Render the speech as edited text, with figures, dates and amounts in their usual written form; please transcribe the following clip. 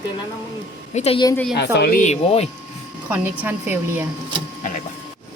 เจอแล้วนะมึง เฮ้ยใจเย็นใจเย็น อ่ะ sorry โว้ย Connection failure อะไรปะ